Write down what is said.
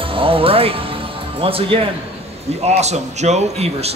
All right. Once again, the awesome Joe Everson.